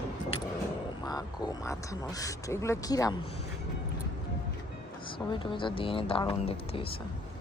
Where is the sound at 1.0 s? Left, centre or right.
Centre.